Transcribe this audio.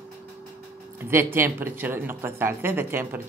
The temperature، النقطة الثالثة، the temperature.